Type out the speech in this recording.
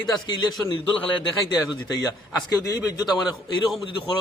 আজকে ইলেকশন নির্দল খালে দেখাইতে আসলো জিতাইয়া, আজকে যদি এই বেজ্জত আমার এইরকম যদি।